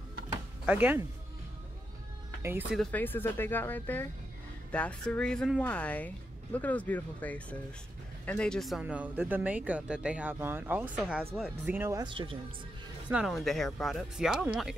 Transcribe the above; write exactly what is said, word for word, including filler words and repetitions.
Again. And you see the faces that they got right there? That's the reason why. Look at those beautiful faces. And they just don't know that the makeup that they have on also has what? Xenoestrogens. It's not only the hair products. Y'all don't want,